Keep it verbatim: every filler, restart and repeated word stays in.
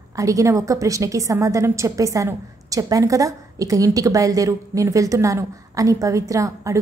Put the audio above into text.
అడిగిన ఒక్క ప్రశ్నకి సమాధానం చెప్పేశాను. చెప్పాను కదా, ఇక ఇంటికి బయలుదేరు, నేను వెళ్తున్నాను అని పవిత్ర అడుగు.